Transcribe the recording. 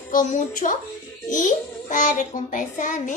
Mucho y para recompensarme.